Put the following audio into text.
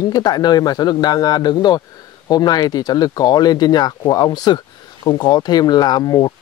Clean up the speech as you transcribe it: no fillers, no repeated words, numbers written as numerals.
Cái tại nơi mà cháu Lực đang đứng rồi. Hôm nay thì cháu Lực có lên trên nhà của ông Sử, cũng có thêm là một.